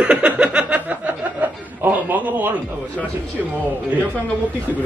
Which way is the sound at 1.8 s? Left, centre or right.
Right.